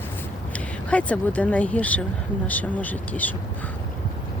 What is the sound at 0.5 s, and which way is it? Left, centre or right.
Speech, centre.